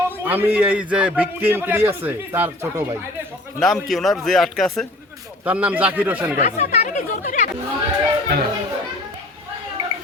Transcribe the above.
আমি এই যে ভিকটিম কি আছে তার ছোট ভাই। নাম কি ওনার যে আটকা আছে? তার নাম জাকির হোসেন গাজী। হ্যাঁ।